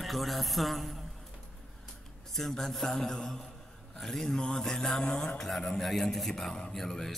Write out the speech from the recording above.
Corazón, estoy pensando al ritmo del amor. Claro, me había anticipado, ya lo veis.